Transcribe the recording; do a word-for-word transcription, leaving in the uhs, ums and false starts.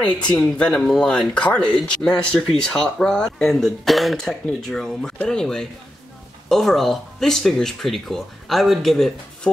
eighteen Venom Line Carnage, Masterpiece Hot Rod, and the Dan Technodrome. But anyway, overall, this figure's pretty cool. I would give it four.